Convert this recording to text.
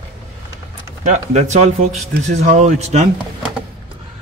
Yeah, that's all folks. This is how it's done.